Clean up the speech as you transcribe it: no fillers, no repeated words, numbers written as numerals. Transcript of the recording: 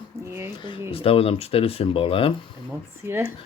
Jejku, jejku. Zostały nam cztery symbole. Emocje.